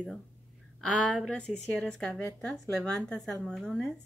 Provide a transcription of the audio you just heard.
Abras y cierras gavetas, levantas almohadones.